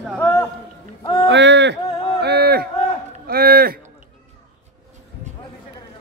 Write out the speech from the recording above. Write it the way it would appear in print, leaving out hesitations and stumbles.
ए, ए, ए।